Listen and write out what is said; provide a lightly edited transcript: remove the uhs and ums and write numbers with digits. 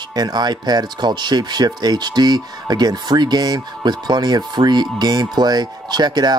and iPad. It's called Shapeshift HD. Again, free game with plenty of free gameplay. Check it out.